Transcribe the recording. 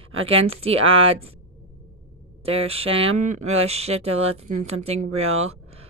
Against the odds, their sham relationship develops into something real.